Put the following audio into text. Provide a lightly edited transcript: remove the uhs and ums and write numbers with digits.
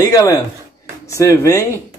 Aí, galera, você vem.